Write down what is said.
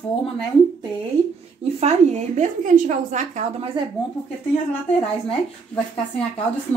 Forma, né? Untei, enfarinhei, mesmo que a gente vai usar a calda, mas é bom porque tem as laterais, né? Que vai ficar sem a calda, senão.